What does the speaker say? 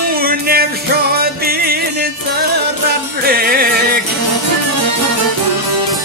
Në fshatin të Rabrek.